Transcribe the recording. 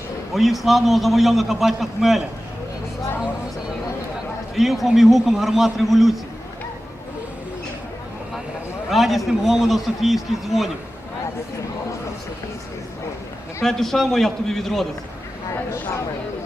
Боїв славного завойовника батька Хмеля, тріумфом і гуком гармат революції, радісним гомоном софіївських дзвонів. Нехай душа моя в тобі відродиться.